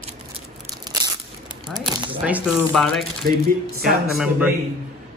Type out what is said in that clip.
Nice. Nice to Barek. They beat Can't Suns remember. today.